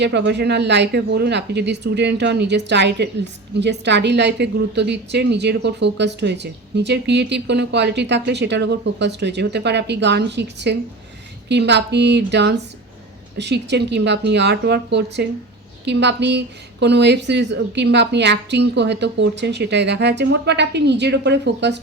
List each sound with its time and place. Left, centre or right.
0.0 s a woman's voice: right